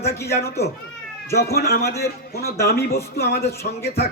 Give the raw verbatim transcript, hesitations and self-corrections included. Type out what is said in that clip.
কি জানো তো, যখন আমাদের কোনো দামি বস্তু আমাদের সঙ্গে থাকে।